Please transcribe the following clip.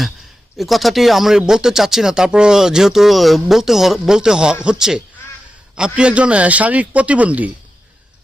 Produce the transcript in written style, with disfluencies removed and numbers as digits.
এই কথাটি আমরা বলতে চাচ্ছি না, তারপর যেহেতু বলতে হচ্ছে, আপনি একজন শারীরিক প্রতিবন্ধী।